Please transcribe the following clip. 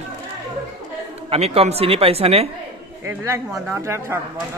আমি কম চিনি পাইছানে? এইবিলাক মনতে থক।